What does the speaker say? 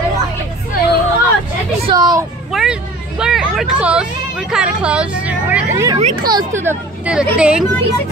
So we're close. We're kind of close. We're close to the thing.